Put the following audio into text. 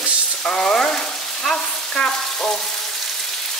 Next are half cup of